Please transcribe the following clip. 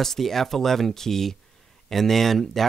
Press the F11 key, and then that